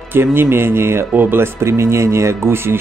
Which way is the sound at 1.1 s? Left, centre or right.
Right.